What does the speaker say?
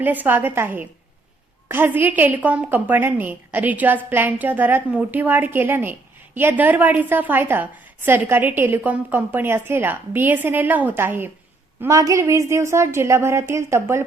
आपले स्वागत आहे. खाजगी टेलिकॉम कंपन्यांनी रिचार्ज प्लॅनच्या दरात मोठी वाढ केल्याने या दरवाढीचा फायदा सरकारी टेलिकॉम कंपनी असलेला बीएसएनएलला होत आहे. मागील 20 दिवसात जिल्हाभरातील तब्बल